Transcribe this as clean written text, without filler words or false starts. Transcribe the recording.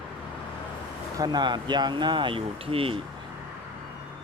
ขนาดยางหน้าอยู่ที่